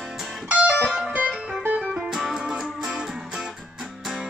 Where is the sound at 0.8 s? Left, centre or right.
Centre.